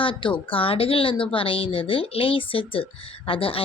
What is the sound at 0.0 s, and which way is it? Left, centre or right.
Speech, left.